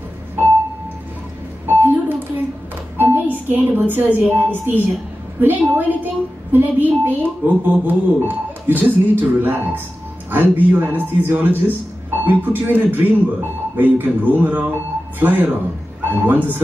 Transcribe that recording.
Hello, doctor. I'm very scared about surgery and anesthesia. Will I know anything? Will I be in pain? Oh, ho, ho. You just need to relax. I'll be your anesthesiologist. We'll put you in a dream world where you can roam around, fly around, and once the